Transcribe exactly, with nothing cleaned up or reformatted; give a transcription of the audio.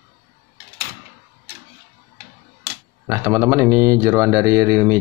Nah teman-teman, ini jeroan dari Realme.